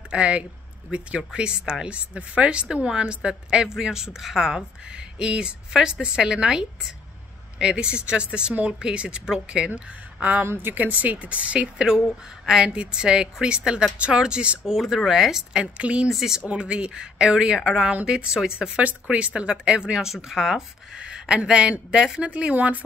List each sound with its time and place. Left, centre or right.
0.1 s speech: centre
10.4 s a woman's voice: right
10.7 s speech: right
14.7 s speech: centre
15.6 s speech: centre
16.1 s speech: centre
16.4 s speech: centre
18.8 s speech: right